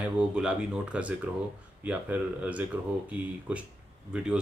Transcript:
वो गुलाबी नोट का जिक्र हो या फिर जिक्र हो कि कुछ वीडियोस।